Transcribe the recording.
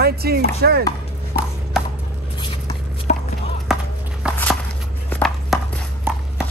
19-10.